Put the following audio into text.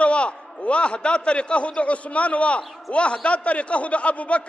وا، واه دا طریقه خو د عثمان وا، واه دا طریقه خو د ابوبکر.